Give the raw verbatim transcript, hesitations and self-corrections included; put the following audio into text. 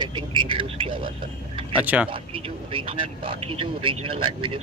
Setting introduce किया हुआ sir. अच्छा। बाकी जो रीजनल बाकी जो रीजनल लैंग्वेजेस।